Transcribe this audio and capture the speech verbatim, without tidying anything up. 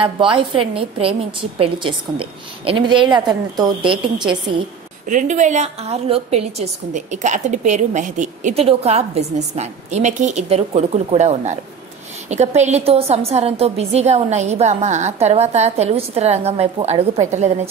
Boy friend ని ప్రేమించి పెళ్లి చేసుకుంది. ఎనిమిదేళ్లు అతనితో డేటింగ్ చేసి రెండు వేల ఆరులో పెళ్లి చేసుకుంది. ఇక అతడి పేరు మెహదీ. ఇతడు ఒక బిజినెస్ మ్యాన్. ఈమెకి ఇద్దరు కొడుకులు కూడా ఉన్నారు. ఇక పెళ్లితో సంసారంతో బిజీగా ఉన్న ఈ భామ తర్వాత తెలుగు చిత్రరంగం వైపు అడుగు పెట్టలేదని.